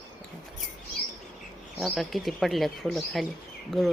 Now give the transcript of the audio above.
का किती पडल्यात फुलं खाली गळून.